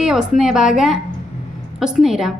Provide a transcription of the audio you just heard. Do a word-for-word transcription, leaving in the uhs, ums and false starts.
వస్తున్నాయి బాగా వస్తున్నాయిరా.